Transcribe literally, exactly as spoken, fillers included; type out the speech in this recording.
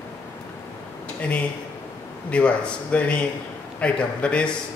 Any device, the any item, that is.